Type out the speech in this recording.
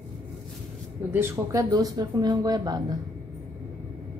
Eu deixo qualquer doce para comer uma goiabada.